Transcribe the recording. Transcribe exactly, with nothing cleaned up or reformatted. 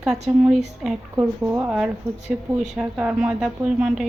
কাঁচামরিচ অ্যাড করব, আর হচ্ছে পুঁই শাক আর ময়দার পরিমাণটা।